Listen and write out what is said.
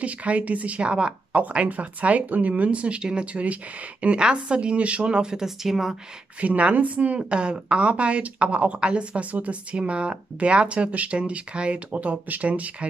Die sich hier aber auch einfach zeigt. Und die Münzen stehen natürlich in erster Linie schon auch für das Thema Finanzen, Arbeit, aber auch alles, was so das Thema Werte, Beständigkeit oder Beständigkeit